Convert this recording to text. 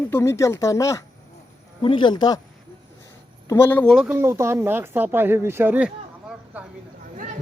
तुम्ही केलता ना? कुणी केलता? तुम्हाला ओळखलं नव्हतं हा नाग साप आहे विषारी.